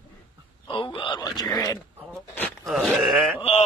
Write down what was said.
Oh God, watch your head. Oh.